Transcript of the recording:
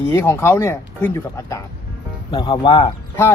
ของเขาเนี่ยขึ้นอยู่กับอากาศ หมายความว่า ถ้า